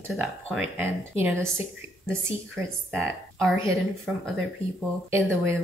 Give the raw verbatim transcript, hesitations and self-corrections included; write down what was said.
to that point, and you know, the sec- the secrets that are hidden from other people in the way.